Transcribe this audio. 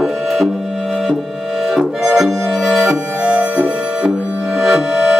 (no speech)